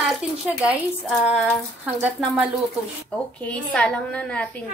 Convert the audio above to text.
Natin siya guys, hanggat na maluto siya. Okay, salang na natin.